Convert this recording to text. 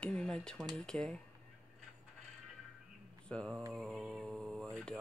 Give me my 20k. So I